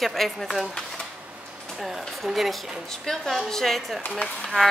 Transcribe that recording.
Ik heb even met een vriendinnetje in de speeltuin gezeten met haar.